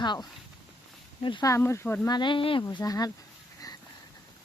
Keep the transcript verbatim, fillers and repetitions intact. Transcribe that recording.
เขา มืดฟ้ามืดฝนมาแล้วผู้สาหัส